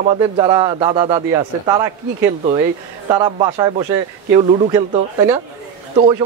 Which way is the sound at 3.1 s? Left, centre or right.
Centre.